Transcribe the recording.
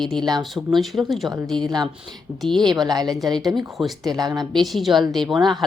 দিলাম, শুকনো ছিল তো জল দিয়ে দিলাম। দিয়ে এবার লাইলন জালিটা আমি ঘষতে লাগলাম, বেশি জল দেবো না।